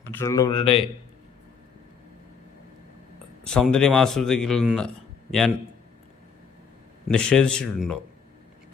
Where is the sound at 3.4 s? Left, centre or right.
Centre.